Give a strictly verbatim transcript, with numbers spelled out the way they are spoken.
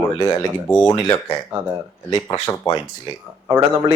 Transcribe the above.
അല്ലെങ്കിൽ ബോണിലൊക്കെ, അതെ അതെ അല്ലെങ്കിൽ പ്രഷർ പോയിന്റ്സിൽ. അവിടെ നമ്മൾ.